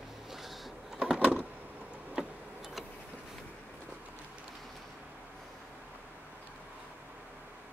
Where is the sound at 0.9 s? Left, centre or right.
Centre.